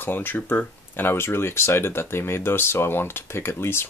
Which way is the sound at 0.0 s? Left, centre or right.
Left.